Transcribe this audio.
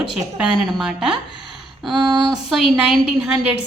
చెప్పానన్నమాట. So ఈ 1900.